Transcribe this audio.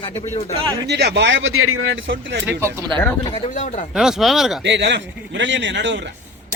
இஞ்சிட்டா பாய பத்தி அடிக்கிறேன்னு சொல்லிட்டு அடிச்சு. நல்லா பயமா இருக்கா? டேய் முரளி அண்ணே நடுவு விடுறா.